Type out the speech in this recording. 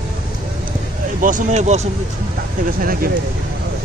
बसौँ है बसौँ, तातेको छैन गेम।